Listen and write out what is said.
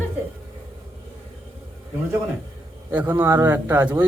এখনো আরো একটা আছে।